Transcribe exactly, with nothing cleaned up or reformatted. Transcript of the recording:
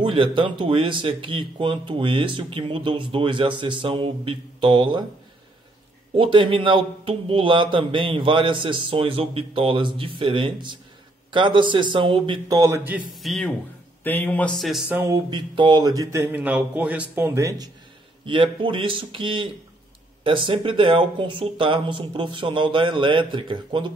Tanto esse aqui quanto esse, o que muda os dois é a seção ou bitola. O terminal tubular também em várias seções ou bitolas diferentes. Cada seção ou bitola de fio tem uma seção ou bitola de terminal correspondente, e é por isso que é sempre ideal consultarmos um profissional da elétrica quando